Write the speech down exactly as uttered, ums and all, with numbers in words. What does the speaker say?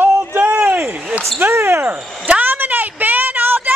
All day! It's there! Dominate, Ben, all day!